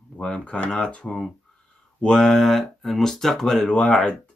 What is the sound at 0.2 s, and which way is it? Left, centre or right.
Mantra, left.